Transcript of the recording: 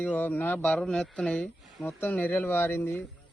నా బర్రె మెత్తున్నాయి, మొత్తం నెర్రెలు వారింది.